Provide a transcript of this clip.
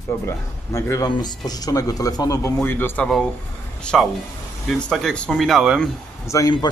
Dobra, nagrywam z pożyczonego telefonu, bo mój dostawał szału. Więc tak jak wspominałem, zanim